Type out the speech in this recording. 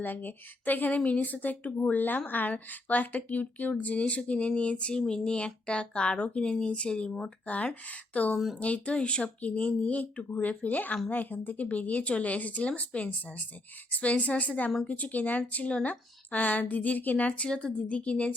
লাগে। তো এখানে মিনিসোতে একটু ঘুরলাম আর কয়েকটা কিউট কিউট জিনিসও কিনে নিয়েছি। মিনি একটা কারও কিনে নিয়েছে, রিমোট কার। তো এই তো এইসব কিনে নিয়ে একটু ঘুরে ফিরে আমরা এখান থেকে বেরিয়ে চলে এসেছিলাম স্পেন্সার্সে। স্পেন্সার্সে তেমন কিছু কেনার ছিল না, দিদির কেনার ছিল, তো দিদি কিনেছে।